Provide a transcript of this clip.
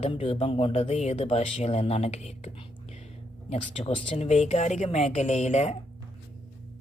രൂപം കൊണ്ടത് ഏത് ഭാഷയിൽ നിന്നാണ്? ഗ്രീക്ക്. നെക്സ്റ്റ് ക്വസ്റ്റ്യൻ, വൈകാരിക മേഖലയിലെ